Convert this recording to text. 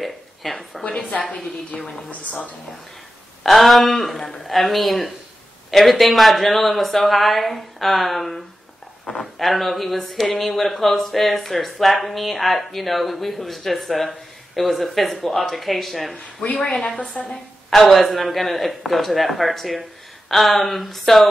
Him from What exactly did he do when he was assaulting you? I mean, everything, my adrenaline was so high. I don't know if he was hitting me with a closed fist or slapping me. It was a physical altercation. Were you wearing a necklace that night? I was, and I'm going to go to that part too. So.